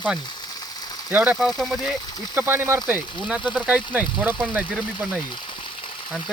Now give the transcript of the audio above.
पाणी एवढ्या पावसामध्ये इतकं पाणी मारतंय, उन्हाचं तर काहीच नाही, थोडं पण नाही, तिरंबी पण नाही. आणि.